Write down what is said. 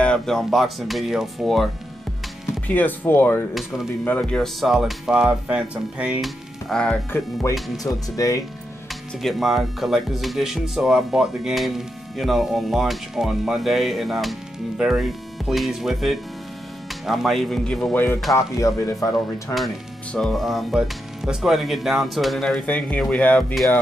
Have the unboxing video for PS4. It's going to be Metal Gear Solid 5 Phantom Pain. I couldn't wait until today to get my collector's edition, so I bought the game, you know, on launch on Monday, and I'm very pleased with it. I might even give away a copy of it if I don't return it. So, but let's go ahead and get down to it and everything. Here we have the